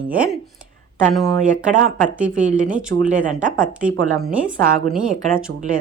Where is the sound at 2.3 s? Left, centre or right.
Right.